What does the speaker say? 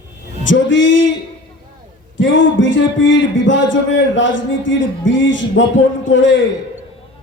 যদি কেউ বিজেপির বিভাজনের রাজনীতির বিষ বপন করে।